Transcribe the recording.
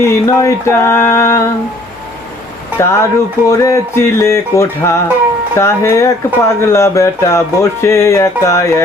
নয়টা, তার উপরে চিলে কোঠা, তাহে এক পাগলা বেটা বসে একা।